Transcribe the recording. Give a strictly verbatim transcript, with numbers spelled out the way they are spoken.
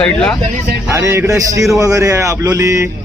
साईडला. आणि इकडे शीर वगैरे आहे, आबलोली.